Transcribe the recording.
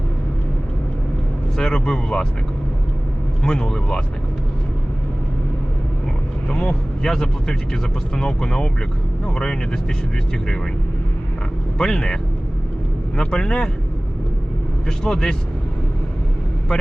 Це робив власник. Минулий власник. От. Тому я заплатив тільки за постановку на облік, ну, в районі десь 1200 гривень. Пальне. На пальне пішло десь.